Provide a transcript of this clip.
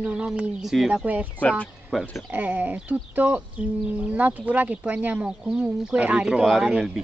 Nomi di Sì. La quercia, Quercia. Tutto natura che poi andiamo comunque a ritrovare nel.